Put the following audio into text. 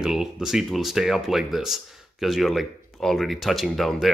The seat will stay up like this because you're like already touching down there.